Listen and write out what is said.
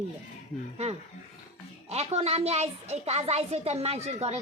হ্যাঁ, এখন আমি এই কাজ আইসি তো মানুষের ঘরে।